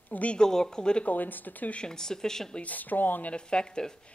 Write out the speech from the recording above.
Legal or political institutions sufficiently strong and effective.